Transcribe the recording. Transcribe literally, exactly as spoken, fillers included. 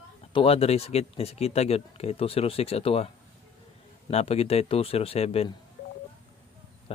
Atoa diri sakit ni sakita gyud kay two zero six atoa. Naa pa gyud tay two zero seven.